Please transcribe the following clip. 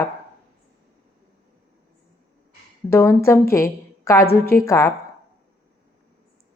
2 चमचे काजूचे काप.